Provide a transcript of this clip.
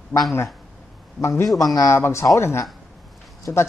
Bằng này, bằng ví dụ bằng 6 chẳng hạn. Chúng ta.